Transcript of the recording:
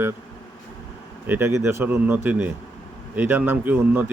এটা কি দেশের উন্নতি নি? এইটার নাম কি উন্নতি?